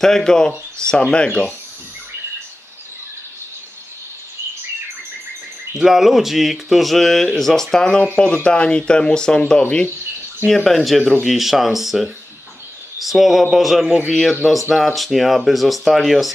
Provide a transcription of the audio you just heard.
Tego samego. Dla ludzi, którzy zostaną poddani temu sądowi, nie będzie drugiej szansy. Słowo Boże mówi jednoznacznie, aby zostali